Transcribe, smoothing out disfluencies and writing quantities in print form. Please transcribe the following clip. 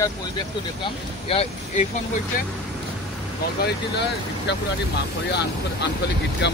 ইয়াৰ পৰিৱেশটো দেখুৱাম। ইয়াৰ এইখন হৈছে নলবাৰী জিলাৰ ৰিক্সাখুৰাৰী মাহখৰীয়া আঞ্চলিক ঈদগাহ।